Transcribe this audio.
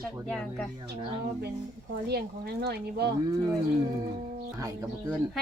อย่างกะ อ๋อ เป็นพ่อเลี้ยงของนางน้อยนี่บ่? ໄຫ້ກໍບໍ່ເກີນ. ໃຫ